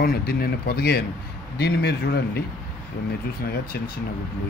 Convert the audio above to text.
దీన్ని నేను పొదిగాను. దీన్ని మీరు చూడండి, మీరు చూసినా కదా చిన్న చిన్న గుడ్లు.